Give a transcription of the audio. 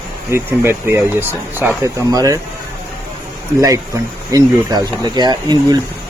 Lithium battery આવી જશે. સાથે તમારે લાઇટ પણ ઇનબિલ્ટ આવશે, એટલે કે આ ઇનબિલ્ટ.